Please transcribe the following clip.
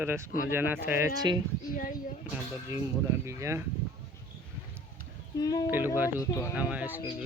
સરસ મજાના થયા છે. આ બાજુ મોરા બીજા, પેલું બાજુ તોના વાયા છે.